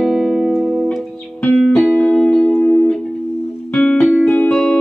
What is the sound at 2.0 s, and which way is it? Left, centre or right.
Music, centre.